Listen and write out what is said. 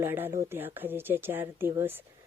उलाढाल होते. आखाजीचे 4 दिवस.